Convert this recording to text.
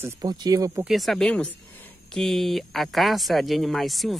Esportiva, porque sabemos que a caça de animais silvestres.